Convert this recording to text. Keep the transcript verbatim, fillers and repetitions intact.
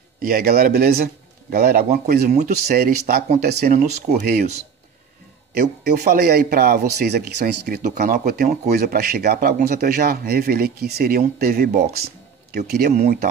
E aí galera, beleza? Galera, alguma coisa muito séria está acontecendo nos Correios. Eu, eu falei aí pra vocês aqui que são inscritos do canal que eu tenho uma coisa pra chegar, pra alguns até eu já revelei que seria um T V Box, que eu queria muito.